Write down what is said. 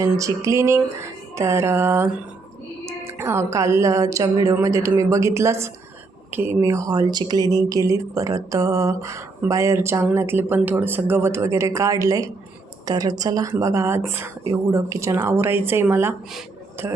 किचनची क्लिनिंग. तर कालच्या व्हिडिओमध्ये तुम्ही बघितलंच की मी हॉलची क्लिनिंग केली, परत बाहेरच्या अंगणातले पण थोडंसं गवत वगैरे काढलं आहे. तर चला बघा, आज एवढं किचन आवरायचं आहे मला. तर.